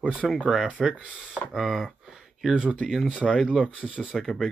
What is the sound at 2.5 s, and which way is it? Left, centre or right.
Speech, right.